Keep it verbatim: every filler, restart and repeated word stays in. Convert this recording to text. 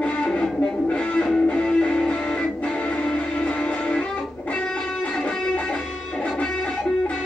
(no speech)